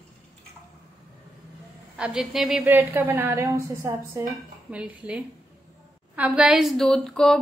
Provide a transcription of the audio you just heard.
आप जितने भी ब्रेड का बना रहे हो उस हिसाब से मिल्क लें। अब गाइस दूध को